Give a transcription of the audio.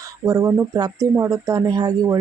ವರವನ್ನು ಪ್ರಾಪ್ತಿ ಮಾಡುತ್ತಾನೆ. ಹಾಗೆ.